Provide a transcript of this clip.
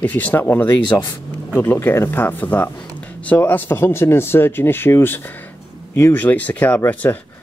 If you snap one of these off, good luck getting a part for that. So as for hunting and searching issues, usually it's the carburettor.